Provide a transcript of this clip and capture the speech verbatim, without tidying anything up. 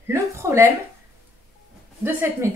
Le problème de cette méthode,